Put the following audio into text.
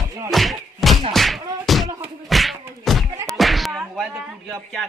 मेरा मोबाइल तो टूट गया, अब क्या।